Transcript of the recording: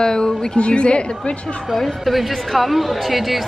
So we can use it. The British rose. So we've just come to do